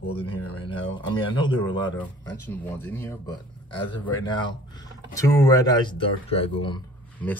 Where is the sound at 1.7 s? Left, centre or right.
Centre.